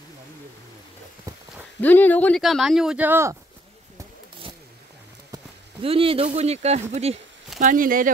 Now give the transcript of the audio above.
눈이 녹으니까 많이 오죠. 눈이 녹으니까 물이 많이 내려.